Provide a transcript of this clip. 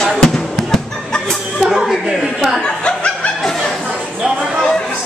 Don't get married.